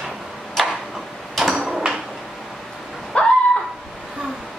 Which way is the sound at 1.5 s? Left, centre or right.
Centre.